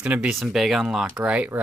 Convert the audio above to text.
Gonna be some big unlock, right?